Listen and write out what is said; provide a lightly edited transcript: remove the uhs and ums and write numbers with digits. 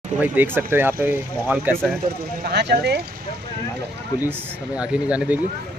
तो भाई देख सकते हो यहाँ पे माहौल कैसा है। कहाँ चल रहे? पुलिस हमें आगे नहीं जाने देगी।